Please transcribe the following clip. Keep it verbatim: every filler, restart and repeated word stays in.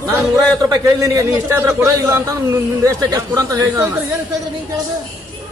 ನಾನು ನೂರ ಐವತ್ತು ರೂಪಾಯಿ ಕೇಳಿ ನಿನಗೆ, ನೀ ಇಷ್ಟ ಆದ್ರೆ ಕೊಡೋ, ಇಲ್ಲ ಅಂತ ನಿಂದ ಎಷ್ಟಕ್ಕೆ ಎಷ್ಟು ಕೊಡು ಅಂತ ಹೇಳಿ ನಾನು. ಏನು ಇಷ್ಟ ಇದ್ರೆ ನೀನ್ ಕೇಳೋದು?